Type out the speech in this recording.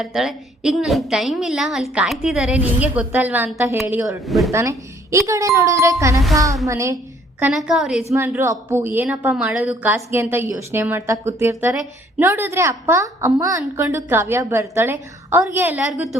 ಇರ್ತಾಳೆ. ಈಗ ನನಗೆ ಟೈಮ್ ಇಲ್ಲ, ಅಲ್ಲಿ ಕಾಯ್ತಿದ್ದಾರೆ, ನಿನಗೆ ಗೊತ್ತಲ್ವಾ ಅಂತ ಹೇಳಿ ಹೊರಟ್ಬಿಡ್ತಾನೆ. ಈ ಕಡೆ ನೋಡಿದ್ರೆ ಕನಕ ಅವ್ರ ಮನೆ, ಕನಕ ಅವ್ರ ಯಜಮಾನ್ರು ಅಪ್ಪು ಏನಪ್ಪ ಮಾಡೋದು ಕಾಸ್ಗೆ ಅಂತ ಯೋಚನೆ ಮಾಡ್ತಾ ಕೂತಿರ್ತಾರೆ. ನೋಡಿದ್ರೆ ಅಪ್ಪ ಅಮ್ಮ ಅನ್ಕೊಂಡು ಕಾವ್ಯ ಬರ್ತಾಳೆ. ಅವ್ರಿಗೆ ಎಲ್ಲರಿಗೂ.